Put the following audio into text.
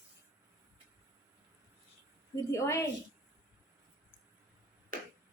Video.